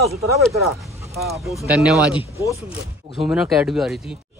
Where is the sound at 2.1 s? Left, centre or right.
Centre.